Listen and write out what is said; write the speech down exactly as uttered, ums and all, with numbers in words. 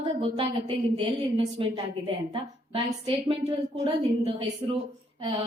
ಗೊತ್ತಾಗುತ್ತೆ ನಿಮ್ದು ಎಲ್ಲಿ ಇನ್ವೆಸ್ಟ್ಮೆಂಟ್ ಆಗಿದೆ ಅಂತ. ಬ್ಯಾಂಕ್ ಸ್ಟೇಟ್ಮೆಂಟ್ ಅಲ್ಲಿ ಕೂಡ ನಿಮ್ದು ಹೆಸರು.